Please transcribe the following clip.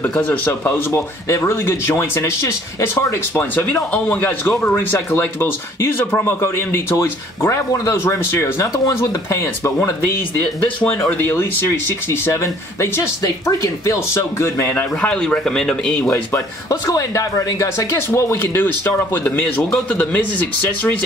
Because they're so posable. They have really good joints, and it's hard to explain. So if you don't own one, guys, go over to Ringside Collectibles, use the promo code MDTOYS, grab one of those Rey Mysterios, not the ones with the pants, but one of these, this one or the Elite Series 67. They freaking feel so good, man. I highly recommend them anyways, but let's go ahead and dive right in, guys. I guess what we can do is start off with The Miz. We'll go through The Miz's accessories.